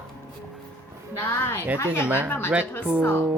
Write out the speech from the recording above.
ได้ เดี๋ยว ถ้าอย่างนั้นมาจะทดสอบ